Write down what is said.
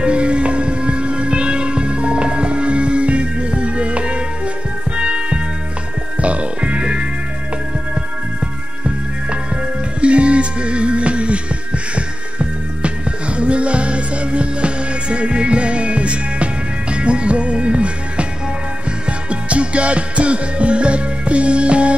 Please, baby. Oh, please, baby. I realize I was wrong. But you got to let me.